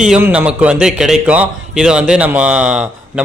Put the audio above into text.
நமக்கு வந்து கிடைக்கும். இதை வந்து நம்ம.